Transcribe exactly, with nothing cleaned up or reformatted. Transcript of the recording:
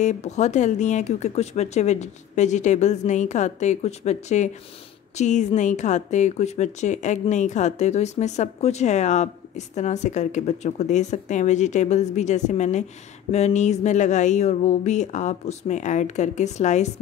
बहुत हेल्दी हैं क्योंकि कुछ बच्चे वेजिटेबल्स नहीं खाते, कुछ बच्चे चीज़ नहीं खाते, कुछ बच्चे एग नहीं खाते, तो इसमें सब कुछ है। आप इस तरह से करके बच्चों को दे सकते हैं। वेजिटेबल्स भी जैसे मैंने मेयोनीज़ में लगाई और वो भी आप उसमें ऐड करके स्लाइस।